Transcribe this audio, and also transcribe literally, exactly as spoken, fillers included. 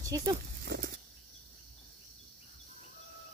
Chi su.